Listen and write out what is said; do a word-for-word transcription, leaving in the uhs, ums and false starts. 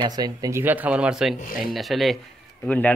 আছেন, জিফরাত খামার মারছেন, আসলে গুন্ডা।